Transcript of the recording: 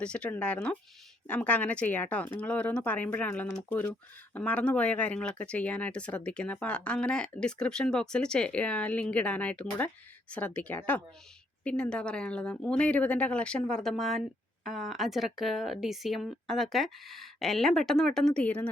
ചോദിച്ചിട്ടുണ്ടായിരുന്നു. നമുക്കങ്ങനെ ചെയ്യാം കേട്ടോ. നിങ്ങൾ ഓരോന്ന് പറയുമ്പോഴാണല്ലോ നമുക്കൊരു മറന്നുപോയ കാര്യങ്ങളൊക്കെ ചെയ്യാനായിട്ട് ശ്രദ്ധിക്കുന്നത്. അപ്പോൾ അങ്ങനെ ഡിസ്ക്രിപ്ഷൻ ബോക്സിൽ ലിങ്ക് ഇടാനായിട്ടും കൂടെ ശ്രദ്ധിക്കാം കേട്ടോ. പിന്നെന്താ പറയാനുള്ളത്, 3.20-ന്റെ കളക്ഷൻ വർദ്ധമാൻ, അജ്രക്ക്, DCM അതൊക്കെ എല്ലാം പെട്ടെന്ന് പെട്ടെന്ന് തീരുന്നുണ്ട്.